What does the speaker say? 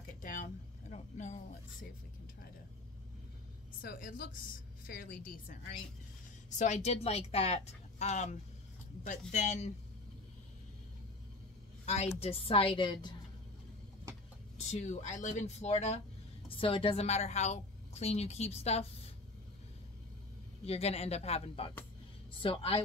It down. I don't know. Let's see if we can try to. So it looks fairly decent, right? So I did like that. But then I decided to, I live in Florida, so it doesn't matter how clean you keep stuff, you're going to end up having bugs. So I